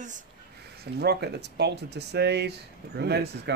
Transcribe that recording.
Some rocket that's bolted to seed. The lettuce is going.